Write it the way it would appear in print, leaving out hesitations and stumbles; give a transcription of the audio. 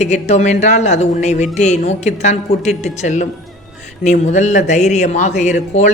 கிட்டோம் என்றால் அது உன்னை வெற்றியை நோக்கித்தான் கூட்டிட்டு செல்லும். நீ முதல்ல தைரியமாக இரு. கோழை.